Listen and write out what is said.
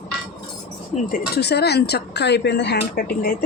అంతే. చూసారా ఎంత చక్కగా అయిపోయిందో హ్యాండ్ కటింగ్ అయితే.